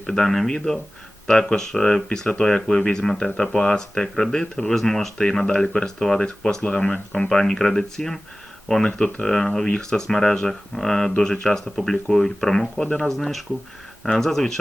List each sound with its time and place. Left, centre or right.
0.0 s speech: centre
13.1 s speech: centre